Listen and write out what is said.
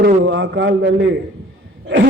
ಆ ಕಾಲದಲ್ಲಿ.